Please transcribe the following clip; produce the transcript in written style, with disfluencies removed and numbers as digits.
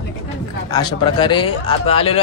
अशा प्रकारे आता आलेलो.